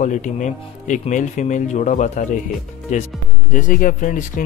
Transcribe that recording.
Quality में एक male female जोड़ा बता रहे हैं। जैसे कि आप फ्रेंड स्क्रीन।